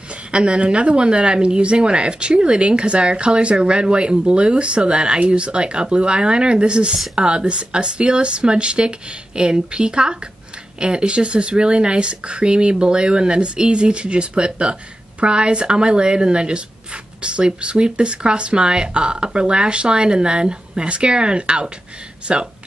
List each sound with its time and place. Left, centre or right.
0.3 s speech: right